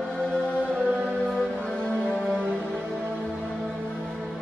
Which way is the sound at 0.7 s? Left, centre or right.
Right.